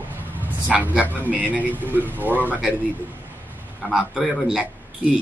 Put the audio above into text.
ശങ്കറിനും മേനകയ്ക്കും ഒരു റോൾ അവിടെ കരുതിയിരുന്നു. കാരണം അത്രയേറെ ലക്കി.